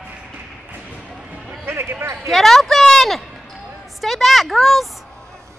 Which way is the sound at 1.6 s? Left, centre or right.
Right.